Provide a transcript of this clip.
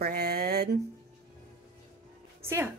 Bread. So yeah.